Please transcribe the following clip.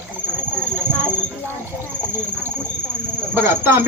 बघा, तांबे.